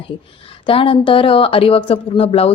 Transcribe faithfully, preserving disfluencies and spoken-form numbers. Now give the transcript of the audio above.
आहे. त्यानंतर अ, आरीवर्कचा पूर्ण ब्लाऊज.